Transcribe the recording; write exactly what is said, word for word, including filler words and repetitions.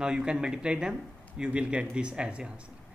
Now you can multiply them, you will get this as the answer.